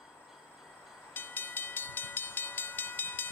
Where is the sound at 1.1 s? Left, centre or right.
Left.